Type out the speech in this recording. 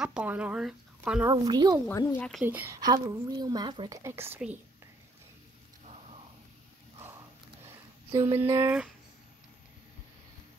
On our real one, we actually have a real Maverick X3. Zoom in there.